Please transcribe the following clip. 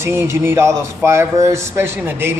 You need all those fibers, especially in a daily